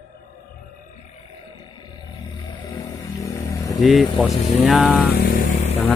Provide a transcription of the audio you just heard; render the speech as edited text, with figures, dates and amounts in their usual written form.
Jadi posisinya sangat